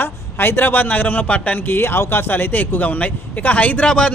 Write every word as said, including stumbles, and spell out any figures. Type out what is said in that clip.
హైదరాబాద్ నగరంలో పడటానికి అవకాశాలు అయితే ఎక్కువగా ఉన్నాయి. ఇక హైదరాబాద్.